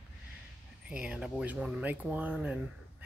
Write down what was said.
And I've always wanted to make one and